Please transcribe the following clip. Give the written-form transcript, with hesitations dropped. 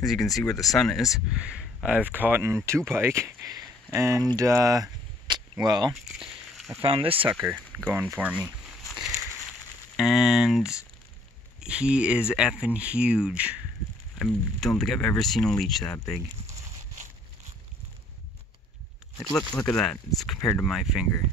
As you can see where the sun is, I've caught in two pike, and well, I found this sucker going for me. And he is effing huge. I don't think I've ever seen a leech that big. Like, look at that. It's compared to my finger.